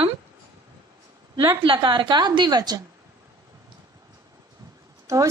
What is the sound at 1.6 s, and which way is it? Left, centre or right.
A woman's voice, right.